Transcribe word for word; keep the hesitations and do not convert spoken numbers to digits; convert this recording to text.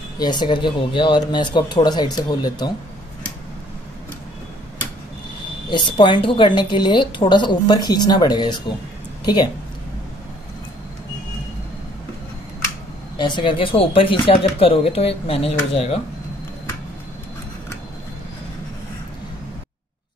ये ऐसे करके हो गया और मैं इसको अब थोड़ा साइड से खोल लेता हूँ। इस पॉइंट को करने के लिए थोड़ा सा ऊपर खींचना पड़ेगा इसको, ठीक है। ऐसे करके इसको ऊपर खींच के आप जब करोगे तो ये मैनेज हो जाएगा।